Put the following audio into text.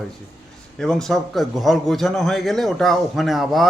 হয়েছে এবং সব ঘর গোছানো হয়ে গেলে ওটা ওখানে আবার।